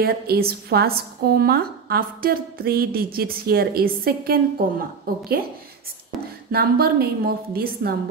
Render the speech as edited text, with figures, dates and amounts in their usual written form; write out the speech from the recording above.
Here is first comma, after 3 digits here is second comma. Okay, number name of this number.